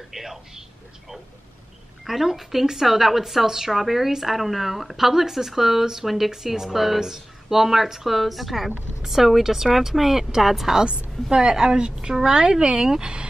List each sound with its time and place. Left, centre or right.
0.1 s speech: centre
2.0 s a woman's voice: centre